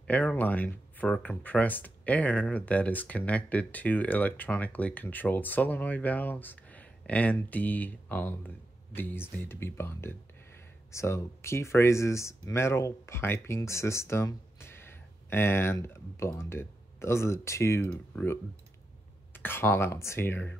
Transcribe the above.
Airline for compressed air that is connected to electronically controlled solenoid valves. And D, all these need to be bonded. So key phrases, metal piping system and bonded. Those are the two call outs here.